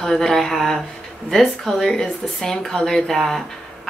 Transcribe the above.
Color that I have. This color is the same color that